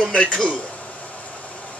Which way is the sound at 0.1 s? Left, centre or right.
Left.